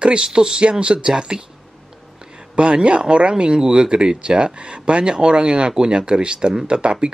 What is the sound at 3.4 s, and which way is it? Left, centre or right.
Speech, centre.